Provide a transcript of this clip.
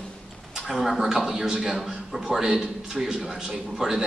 I remember a couple of years ago, reported, 3 years ago actually, reported that.